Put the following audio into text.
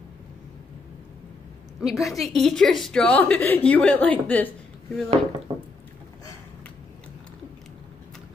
You about to eat your straw? You went like this. You were like.